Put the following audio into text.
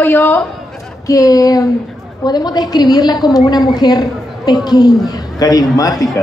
Yo que podemos describirla como una mujer pequeña. Carismática.